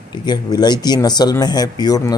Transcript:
ठीक है, विलायती नस्ल में है, प्योर।